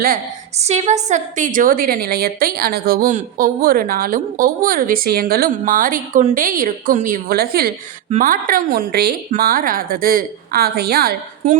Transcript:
சிவசக்தி ஜோதிட நிலையத்தை அணுகவும். ஒவ்வொரு நாளும் ஒவ்வொரு விஷயங்களும் மாறிக்கொண்டே இருக்கும் இவ்வுலகில் மாற்றம் ஒன்றே மாறாதது. ஆகையால்.